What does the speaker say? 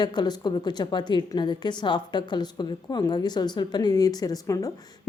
ಕಲಿಸ್ಕೋಬೇಕು ಚಪಾತಿ ಹಿಟ್ಟನ್ನ, ಅದಕ್ಕೆ ಸಾಫ್ಟಾಗಿ ಕಲಿಸ್ಕೋಬೇಕು. ಹಂಗಾಗಿ ಸ್ವಲ್ಪ ಸ್ವಲ್ಪನೇ ನೀರು ಸೇರಿಸ್ಕೊಂಡು.